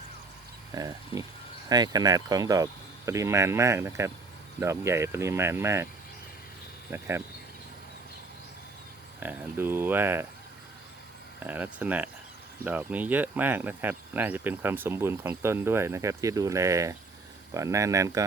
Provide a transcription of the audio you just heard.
มีให้ขนาดของดอกปริมาณมากนะครับ ดอกใหญ่ปริมาณมาก นะครับ ดูว่า ลักษณะ ดอกนี้เยอะมากนะครับ น่าจะเป็นความสมบูรณ์ของต้นด้วยนะครับ ที่ดูแล ก่อนหน้านั้นก็